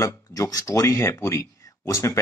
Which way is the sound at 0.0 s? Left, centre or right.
Left.